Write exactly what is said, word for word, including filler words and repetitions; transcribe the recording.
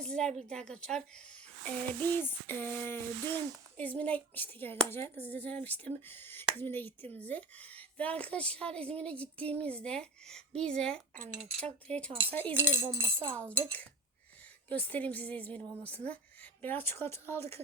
Sizlerle birlikte arkadaşlar. Ee, biz e, dün İzmir'e gitmiştik arkadaşlar. Size söylemiştim İzmir'e gittiğimizi. Ve arkadaşlar, İzmir'e gittiğimizde bize yani çok da geç olsa İzmir bombası aldık. Göstereyim size İzmir bombasını. Biraz çikolata aldık.